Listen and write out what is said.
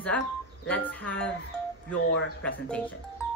Let's have your presentation.